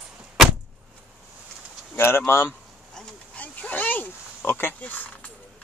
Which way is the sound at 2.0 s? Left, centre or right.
Left.